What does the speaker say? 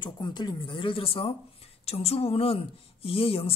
조금 틀립니다. 예를 들어서 정수 부분은 2의 0.